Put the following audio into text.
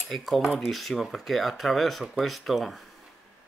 È comodissimo perché attraverso questo.